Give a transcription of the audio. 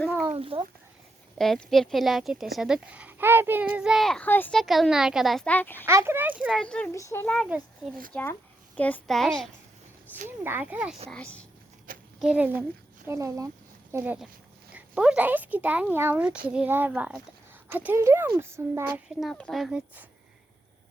Ne oldu? Evet, bir felaket yaşadık. Hepinize hoşça kalın arkadaşlar. Arkadaşlar dur, bir şeyler göstereceğim. Göster. Evet. Şimdi arkadaşlar gelelim, gelelim, gelelim. Burada eskiden yavru kediler vardı. Hatırlıyor musun Berfin abla? Evet.